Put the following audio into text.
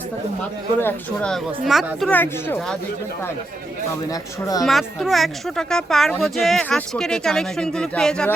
মাত্র 100 টাকা গজ। মাত্র 100। যা দেখবেন তাই পাবেন, 100 টাকা। মাত্র 100 টাকা পার গজে আজকের এই কালেকশনগুলো পেয়ে যাবেন।